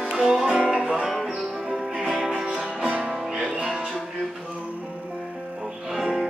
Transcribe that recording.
Có bao lâu nghe trong đêm thâu vòng tay.